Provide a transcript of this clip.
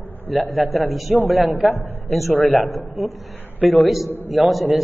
La tradición blanca en su relato. Pero es, digamos, en el